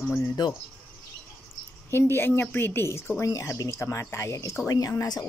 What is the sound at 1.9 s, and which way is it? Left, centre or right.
Speech, left.